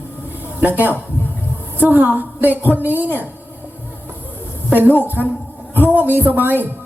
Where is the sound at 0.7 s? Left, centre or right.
Right.